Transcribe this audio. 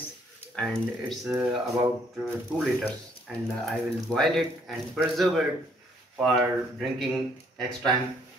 And it's about 2 liters, and I will boil it and preserve it for drinking next time.